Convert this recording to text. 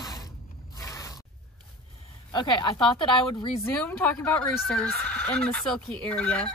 Okay, I thought that I would resume talking about roosters in the Silkie area.